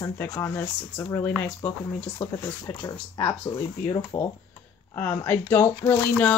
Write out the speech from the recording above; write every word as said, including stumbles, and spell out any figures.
And thick on this. It's a really nice book. I mean, just look at those pictures. Absolutely beautiful. Um, I don't really know.